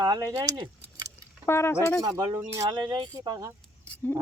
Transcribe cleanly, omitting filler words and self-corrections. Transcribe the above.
હાલે જાય ને. પારા સડે. વચમાં બલૂની હાલે જાય છે પાછા.